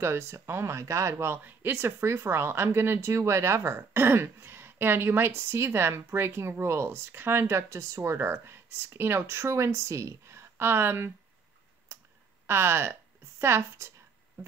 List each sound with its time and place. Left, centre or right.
0.0 s speech: right
1.1 s speech: right
12.4 s speech: right